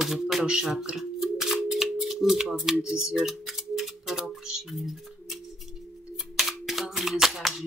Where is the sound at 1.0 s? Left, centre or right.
Centre.